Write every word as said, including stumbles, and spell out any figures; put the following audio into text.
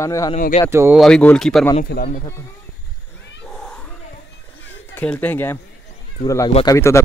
हो गया, तो अभी गोलकीपर मानू फिलहाल में था, खेलते हैं गेम पूरा लगभग। अभी तो।